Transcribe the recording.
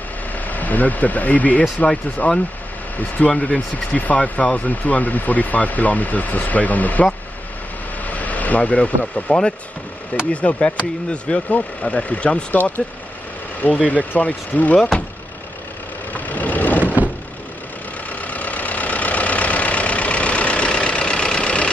I note that the ABS light is on. There's 265,245 kilometers displayed on the clock. Now I'm going to open up the bonnet. There is no battery in this vehicle. I've had to jump start it. All the electronics do work.